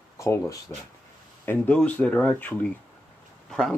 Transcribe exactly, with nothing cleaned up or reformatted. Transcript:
Call us that. And those that are actually proud.